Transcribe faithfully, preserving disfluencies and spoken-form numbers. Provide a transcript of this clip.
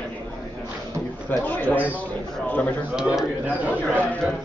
You fetch twice. Start my turn?